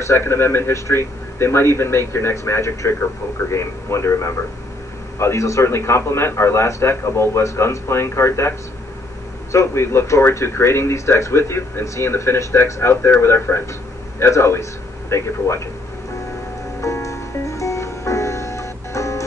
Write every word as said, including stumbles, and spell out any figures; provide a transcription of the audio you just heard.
Second Amendment history. They might even make your next magic trick or poker game one to remember. Uh, these will certainly complement our last deck of Old West Guns playing card decks. So we look forward to creating these decks with you and seeing the finished decks out there with our friends. As always, thank you for watching.